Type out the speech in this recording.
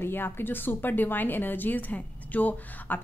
आपकी जो super divine energies हैं, जो आप।